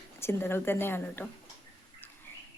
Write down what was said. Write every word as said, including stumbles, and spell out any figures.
ചിന്തകൾ തന്നെയാണ് കേട്ടോ.